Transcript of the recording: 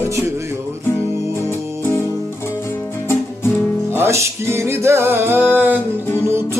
Açıyorum. Aşk yeniden.